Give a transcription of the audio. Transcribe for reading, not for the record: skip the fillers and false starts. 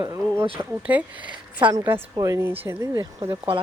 ও উঠে সানগ্লাস পরে নিয়েছে, দেখবে ওদের কলা।